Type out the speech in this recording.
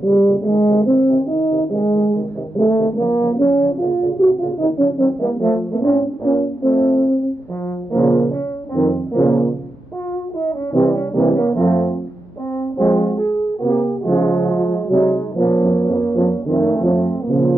(no speech)